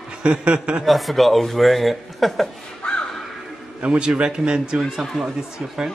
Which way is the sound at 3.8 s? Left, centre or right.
Right.